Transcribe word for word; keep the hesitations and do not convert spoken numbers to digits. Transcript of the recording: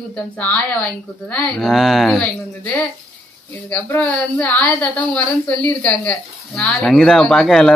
ஆயா வாங்கி கொடுத்துதான் வாங்கி வந்தது. இதுக்கப்புறம் வந்து ஆயா தாத்தா வரேன்னு சொல்லியிருக்காங்க. சங்கீதாவை பார்க்க எல்லாரும்.